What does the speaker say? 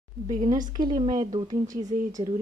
Beginners के लिए मैं 2-3 चीज़ें ज़रूरी।